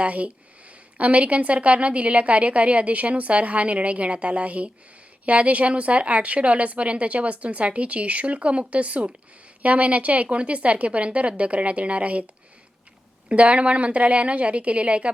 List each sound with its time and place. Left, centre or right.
0.0 s a woman's voice: right
13.2 s a woman's voice: right